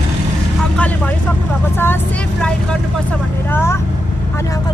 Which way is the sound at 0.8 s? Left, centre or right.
Centre.